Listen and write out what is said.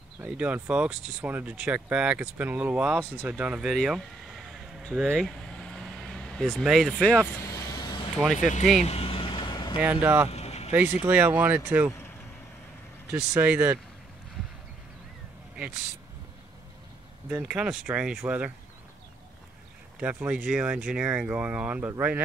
How you doing, folks? Just wanted to check back. It's been a little while since I've done a video. Today is May the 5th, 2015. And basically I wanted to just say that it's been kind of strange weather. Definitely geoengineering going on, but right